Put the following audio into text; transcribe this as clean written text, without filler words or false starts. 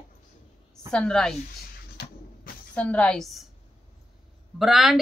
Sunrise, sunrise brand.